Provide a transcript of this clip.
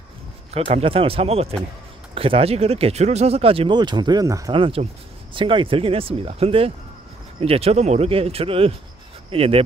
그 감자탕을 사 먹었더니 그다지 그렇게 줄을 서서까지 먹을 정도였나 라는 좀 생각이 들긴 했습니다. 근데 이제 저도 모르게 줄을 이제 네.